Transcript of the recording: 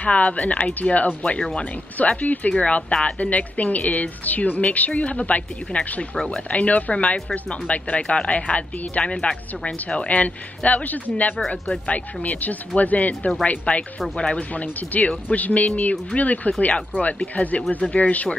Have an idea of what you're wanting. So after you figure out that, the next thing is to make sure you have a bike that you can actually grow with. I know for my first mountain bike that I got, I had the Diamondback Sorrento, and that was just never a good bike for me. It just wasn't the right bike for what I was wanting to do, which made me really quickly outgrow it because it was a very short